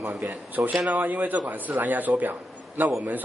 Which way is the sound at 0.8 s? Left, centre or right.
Right.